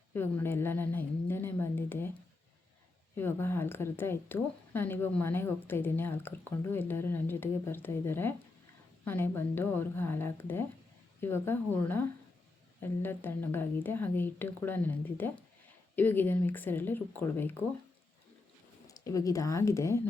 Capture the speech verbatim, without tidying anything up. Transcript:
ಇವಾಗ ನೋಡಿ, ಎಲ್ಲ ನನ್ನ ಹಿಂದೆಯೇ ಬಂದಿದೆ. ಇವಾಗ ಹಾಲು ಕರಿತಾ ಇತ್ತು. ನಾನು ಇವಾಗ ಮನೆಗೆ ಹೋಗ್ತಾಯಿದ್ದೀನಿ ಹಾಲು ಕರ್ಕೊಂಡು. ಎಲ್ಲರೂ ನನ್ನ ಜೊತೆಗೆ ಬರ್ತಾಯಿದ್ದಾರೆ. ಮನೆಗೆ ಬಂದು ಅವ್ರಿಗೆ ಹಾಲು ಹಾಕಿದೆ. ಇವಾಗ ಹೂರಣ ಎಲ್ಲ ತಣ್ಣಗಾಗಿದೆ, ಹಾಗೆ ಹಿಟ್ಟು ಕೂಡ ನೆನೆದಿದೆ. ಇವಾಗ ಇದನ್ನು ಮಿಕ್ಸರಲ್ಲಿ ರುಬ್ಕೊಳ್ಬೇಕು. ಇವಾಗ ಇದಾಗಿದೆ.